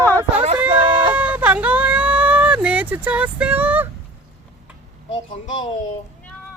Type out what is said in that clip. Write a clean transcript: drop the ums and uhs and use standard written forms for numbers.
어서 오세요. 반가워요. 네, 주차하세요. 어, 반가워.